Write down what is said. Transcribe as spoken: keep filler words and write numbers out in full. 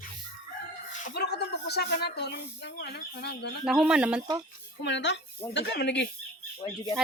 Ah, pero katong pagpasaka na to nang nang ano, nang gana. Nahuman naman to. Human na to? Daghan man lagi.